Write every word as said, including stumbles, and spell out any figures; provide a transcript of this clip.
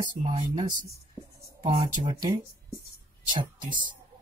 Minus पाँच बटे छत्तीस।